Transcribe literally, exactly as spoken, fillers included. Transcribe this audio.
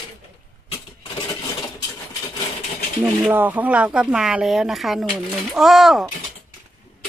หนุ่มหล่อของเราก็มาแล้วนะคะหนุ่มหนุ่มโอ้